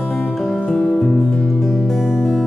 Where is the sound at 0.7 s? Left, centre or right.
Centre.